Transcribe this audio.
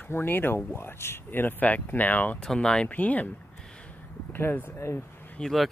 Tornado watch in effect now till 9 p.m. Because if you look,